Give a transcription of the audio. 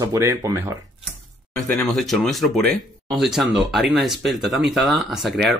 A puré, pues mejor. Una vez tenemos hecho nuestro puré, vamos echando harina de espelta tamizada hasta crear